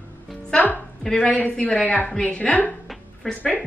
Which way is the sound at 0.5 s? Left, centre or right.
Left.